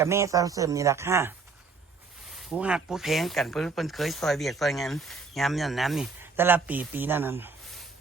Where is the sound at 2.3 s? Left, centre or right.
Centre.